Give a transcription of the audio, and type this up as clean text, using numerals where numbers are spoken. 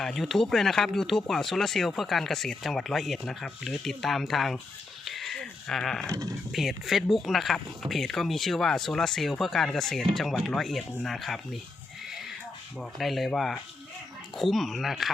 YouTube ด้วยนะครับ YouTube ก็โซลาร์เซลล์เพื่อการเกษตรจังหวัดร้อยเอ็ดนะครับ หรือติดตามทาง เพจ Facebook นะครับ เพจก็มีชื่อว่าโซลาร์เซลล์เพื่อการเกษตรจังหวัดร้อยเอ็ดนะครับนี่ บอกได้เลยว่า คุ้มนะครับ